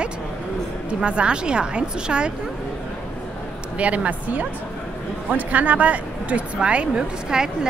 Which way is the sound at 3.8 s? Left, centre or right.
Right.